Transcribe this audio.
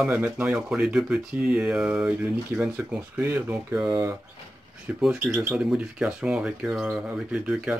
Mais maintenant il y a encore les deux petits et le nid qui vient de se construire. Donc je suppose que je vais faire des modifications avec les deux cages.